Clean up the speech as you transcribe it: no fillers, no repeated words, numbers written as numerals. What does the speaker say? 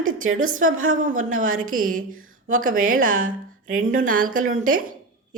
చెడు స్వభావం ఉన్నవారికి ఒకవేళ రెండు నాలుకలుంటే.